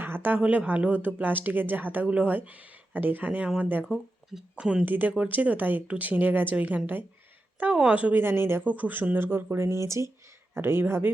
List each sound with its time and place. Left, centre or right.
0.0 s a sound: right
0.3 s a woman's voice: right
3.8 s speech: centre
4.5 s a woman's voice: centre
4.9 s a woman's voice: right
7.7 s a woman's voice: centre
8.1 s speech: right
8.6 s speech: right
10.5 s speech: right